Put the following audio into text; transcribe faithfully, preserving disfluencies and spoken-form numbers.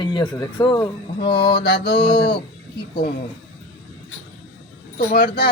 ই আছে দেখছো? ও দাদু, কি কমু তোমার।